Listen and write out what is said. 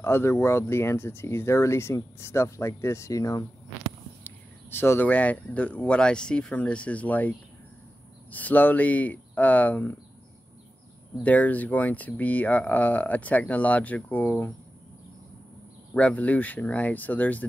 Otherworldly entities. They're releasing stuff like this, you know. So the way what I see from this is like slowly there's going to be a technological revolution, right? So there's the